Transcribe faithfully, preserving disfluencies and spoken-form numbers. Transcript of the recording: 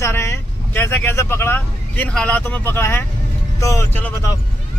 रहे हैं कैसे कैसे पकड़ा, किन हालातों में पकड़ा है, तो चलो बताओ।